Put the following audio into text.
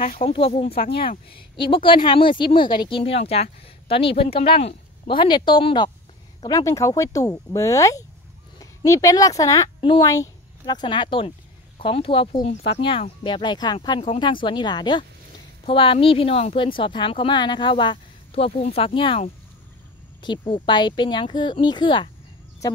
ของถั่วพุ่มฝักยาว อีกบ่เกิน 5 มื้อ 10 มื้อก็ได้กินพี่น้องจ๋า ตอนนี้เพิ่นกำลังบ่ทันได้ตรงดอก กำลังเป็นเขาควายตู้เบย นี่เป็นลักษณะหน่วย ลักษณะต้นของถั่วพุ่มฝักยาว แบบไร้ค้าง พันธุ์ของทางสวนอีหล่าเด้อ เพราะว่ามีพี่น้องเพิ่นสอบถามเข้ามานะคะ ว่าถั่วพุ่มฝักยาวที่ปลูกไปเป็นหยังคือมีเครือ